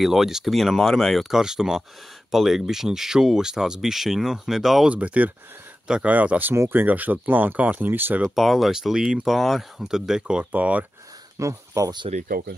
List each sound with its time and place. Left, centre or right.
0.0 s speech: centre
1.4 s speech: centre
4.8 s speech: centre
8.4 s speech: centre
11.3 s speech: right